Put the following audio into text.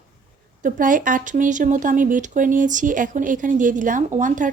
তো প্রায় 8 মিনিটের মতো আমি বিট করে নিয়েছি। এখন এখানে দিয়ে দিলাম 1/3।